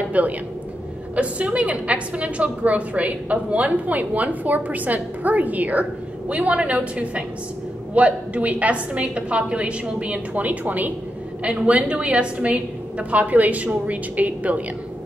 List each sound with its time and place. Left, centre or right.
0.2 s a woman's voice: right
11.4 s a woman's voice: right